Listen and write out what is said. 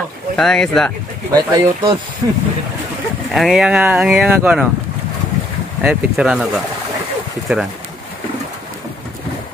Saan ang isda? Bait na yuton. Ang iya nga ko ano? Eh, picturean na to. Picturean.